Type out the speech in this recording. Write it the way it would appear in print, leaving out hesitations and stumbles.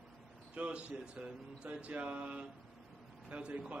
就写成再加还有这一块。